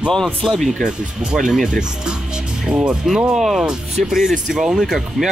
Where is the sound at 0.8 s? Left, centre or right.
Centre.